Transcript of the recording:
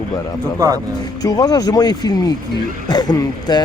Youtubera, prawda? Dokładnie. Czy uważasz, że moje filmiki, te